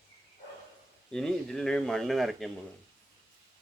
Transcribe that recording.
ഇനി ഇതിൽ മണ്ണ് നിറയ്ക്കാൻ പോകുകയാണ്.